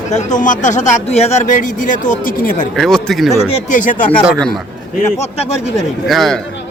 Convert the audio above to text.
তাহলে তো মাদ্রাসাতে আর 2000 বেড়ি দিলে তো অতি কিনে পারবে। অতি কিনে পারবে। 23-এর দরকার দরকার না। এটা পত্তা করে দিবে। হ্যাঁ।